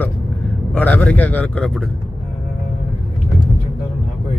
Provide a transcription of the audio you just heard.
వాడు అమెరికా కనుక్కున్నప్పుడు. ఎటువైపు నుంచి ఉంటారో నాకు.